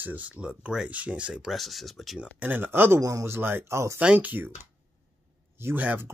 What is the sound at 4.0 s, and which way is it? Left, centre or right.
Speech, right.